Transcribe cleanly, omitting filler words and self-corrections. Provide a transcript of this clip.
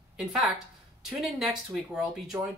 In fact, tune in next week where I'll be joined